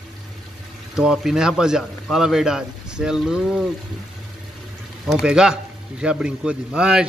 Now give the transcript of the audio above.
Top, né, rapaziada? Fala a verdade. Cê é louco. Vamos pegar? Já brincou demais.